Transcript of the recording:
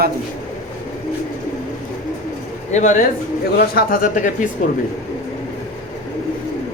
মাদি। এবারে এগুলো 7,000 টাকা পিস পড়বে।